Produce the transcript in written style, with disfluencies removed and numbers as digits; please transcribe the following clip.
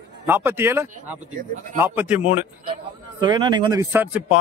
47 43. So வேணா நீங்க வந்து விசாரிச்சு.